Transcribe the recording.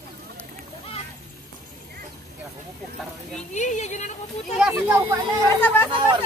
Kira aku mau putar. Iya, jadi anak putar. Iya, sejauh mana? Bahasa, bahasa, bahasa.